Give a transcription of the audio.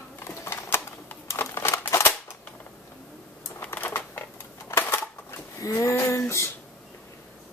And.